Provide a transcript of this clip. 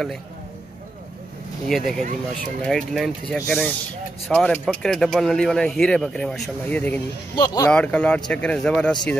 ये देखें जी माशाल्लाह, हेडलाइन चेक करें, सारे बकरे डबल नली वाले हीरे बकरे माशाल्लाह। ये देखें जी, लाड़ का लाड़ चेक करें, ज़बरदस्त चीज़।